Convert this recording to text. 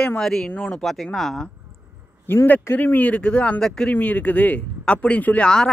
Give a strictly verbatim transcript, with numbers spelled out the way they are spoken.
மாதிரி இன்னொன்று பார்த்தீங்கன்னா, இந்த கிருமி இருக்குது அந்த கிருமி இருக்குது அப்படின்னு சொல்லி ஆரா.